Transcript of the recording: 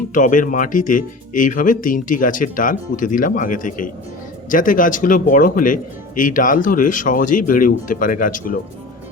টবের মাটিতে এইভাবে তিনটি গাছের ডাল পুঁতে দিলাম আগে থেকেই, যাতে গাছগুলো বড় হলে এই ডাল ধরে সহজেই বেড়ে উঠতে পারে গাছগুলো।